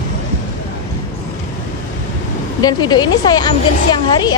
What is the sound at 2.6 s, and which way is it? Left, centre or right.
Speech, centre.